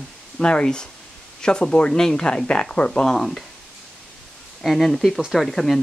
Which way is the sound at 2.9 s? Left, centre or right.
Centre.